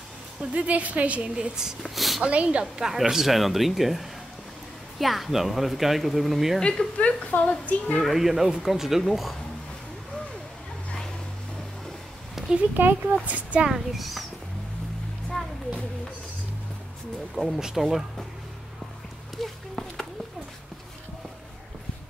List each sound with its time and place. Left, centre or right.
0.4 s a woman's voice: right
2.0 s a sound: centre
2.2 s a woman's voice: right
2.6 s speech: centre
6.6 s a woman's voice: centre
7.1 s a woman's voice: left
8.0 s speech: centre
12.4 s a sound: centre
12.7 s speech: right
13.1 s a woman's voice: right
13.7 s speech: centre
17.6 s speech: centre
19.3 s a sound: centre